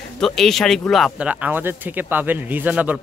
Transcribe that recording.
তো এই শাড়িগুলো আপনারা আমাদের থেকে পাবেন রিজনেবল।